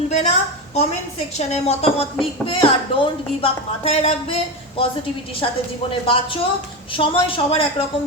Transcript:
ভুলবে না, কমেন্ট সেকশনে মতামত লিখবে, আর don't give up মাথায় রাখবে, পজিটিভিটির সাথে জীবনে বাঁচো। সময় সবার একরকম।